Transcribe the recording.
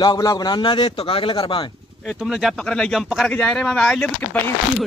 Blog बनाना दे तो का के करवाएं। ए तुमने जब पकड़ लिया, हम पकड़ के जा रहे हैं, I love के भाई।